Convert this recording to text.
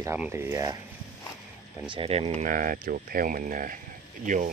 Xong thì mình sẽ đem chuột theo mình vô.